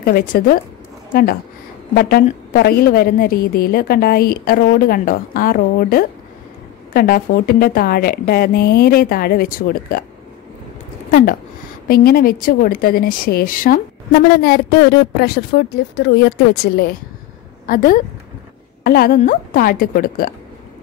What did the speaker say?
വെച്ചത് കണ്ടോ, ബട്ടൺ പുറകിൽ വരുന്ന രീതിയിൽ കണ്ടോ, ഈ റോഡ് കണ്ടോ, ആ റോഡ് കണ്ടോ, ആ ഫൂട്ടിന്റെ താഴെ നേരെ താഴെ വെച്ച് കൊടുക്കുക കണ്ടോ. അപ്പം ഇങ്ങനെ വെച്ച് കൊടുത്തതിന് ശേഷം നമ്മൾ നേരത്തെ ഒരു pressure foot lifter ഉയർത്തി വെച്ചില്ലേ, അത് അല്ല, അതൊന്ന് താഴ്ത്തി കൊടുക്കുക.